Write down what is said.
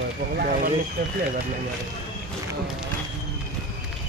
Pokoknya আমার flavour নাই।